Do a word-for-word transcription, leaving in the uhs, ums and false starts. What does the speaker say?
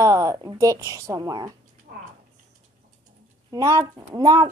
A ditch somewhere. Not, not.